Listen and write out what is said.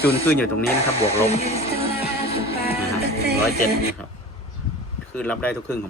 จูนคลื่นอยู่ตรงนี้นะครับ บวกลบ นะครับ107นะครับ คลื่นรับได้ทุกคลื่นของ